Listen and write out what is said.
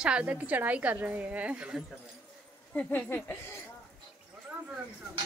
शारदा की चढ़ाई कर रहे हैं।